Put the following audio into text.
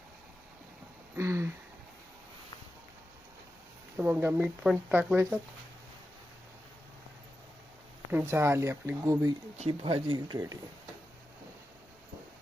हे बघा, मीठ पण टाकलं याच्यात. झाली आपली गोबीची भाजी रेडी.